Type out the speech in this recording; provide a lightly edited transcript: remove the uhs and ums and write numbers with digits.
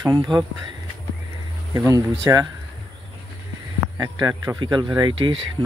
সম্ভব। এবং বুচা একটা ট্রপিক্যাল ভ্যারাইটির।